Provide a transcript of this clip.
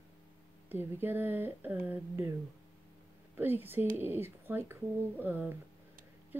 Did we get it? No. But as you can see, it is quite cool.